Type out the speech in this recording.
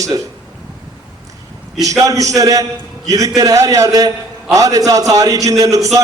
İşgal güçleri girdikleri her yerde adeta tarihi kinlerini kusar.